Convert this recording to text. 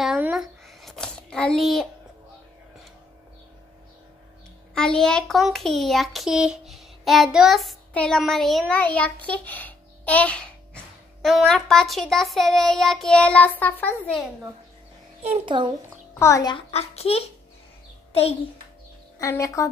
Ali é conquilha, aqui é a duas tela marina e aqui é uma parte da sereia que ela está fazendo. Então, olha, aqui tem a minha.